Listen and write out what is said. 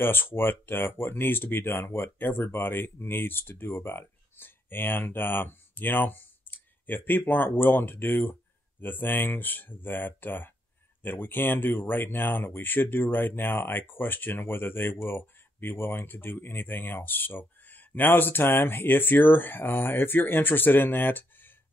What needs to be done, what everybody needs to do about it. And, you know, if people aren't willing to do the things that we can do right now and that we should do right now, I question whether they will be willing to do anything else. So now is the time. If you're interested in that,